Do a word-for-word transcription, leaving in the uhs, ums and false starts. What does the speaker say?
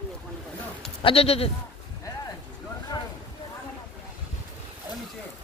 अच्छा अच्छा।